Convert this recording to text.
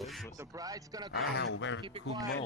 The bride's gonna come. I have a very cool Keep it quiet.